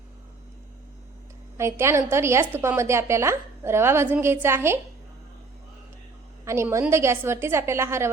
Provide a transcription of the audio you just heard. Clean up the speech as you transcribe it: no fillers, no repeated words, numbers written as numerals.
आणि त्यानंतर याच तुपामध्ये आपल्याला रवा भाजून घ्यायचा आहे आणि मंद गॅसवरतीच आपल्याला हा रवा.